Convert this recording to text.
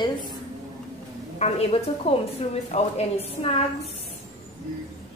I'm able to comb through without any snags.